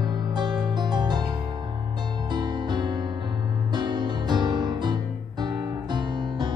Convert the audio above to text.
(no speech)